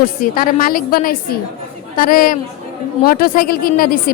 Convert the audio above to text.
করছি, তারে মালিক বানাইছি, তারে মোটর সাইকেল কিনা দিছি।